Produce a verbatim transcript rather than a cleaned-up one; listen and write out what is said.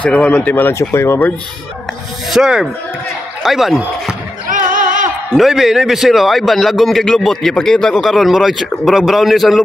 Siruhan man Team Alan Chukoy, mga birds. Serve! Ivan! nine nine zero. Ivan, lagom kay glubot. Gipakita ko karon murag murag brownies ang lubot.